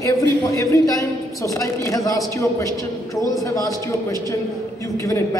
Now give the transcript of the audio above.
Every time society has asked you a question, trolls have asked you a question, you've given it back.